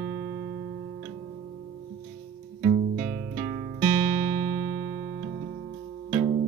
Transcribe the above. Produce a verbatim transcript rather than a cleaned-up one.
(no speech)